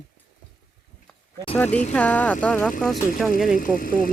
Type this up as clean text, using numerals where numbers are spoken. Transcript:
สวัสดีค่ะ ต้อนรับเข้าสู่ช่องยะหนิงกกตูม